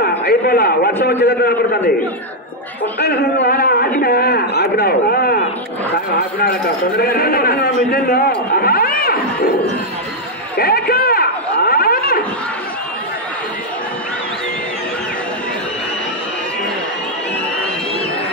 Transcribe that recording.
అయిపోలా, వర్షం వచ్చేటట్టు కనపడుతుంది. ఆపినావు, ఆపినాడట. తొందరగా.